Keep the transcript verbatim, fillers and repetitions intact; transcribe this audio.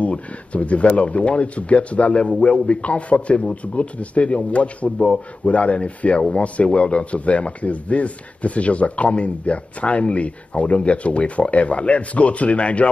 To be developed. They want it to get to that level where we'll be comfortable to go to the stadium, watch football without any fear. We must say well done to them. At least these decisions are coming, they are timely, and we don't get to wait forever. Let's go to the Nigeria.